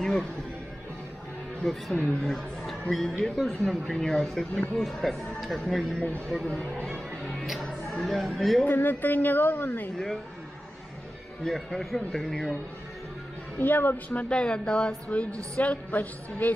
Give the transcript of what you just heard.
Тренировку во всем нужны. В еде тоже нам тренироваться, это не просто так, как многие могут подумать. Ты натренированный? Я хорошо тренирован. Я, в общем, опять отдала свой десерт почти весь.